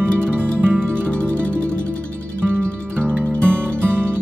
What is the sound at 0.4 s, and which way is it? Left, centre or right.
Music, right.